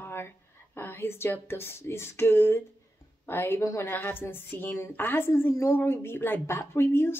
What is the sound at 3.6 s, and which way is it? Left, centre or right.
Speech, left.